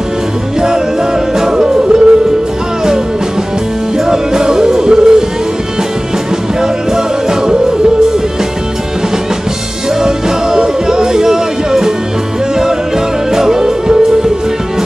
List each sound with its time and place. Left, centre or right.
1.3 s music: right
4.0 s music: right
6.6 s music: right
10.0 s music: right
13.3 s music: centre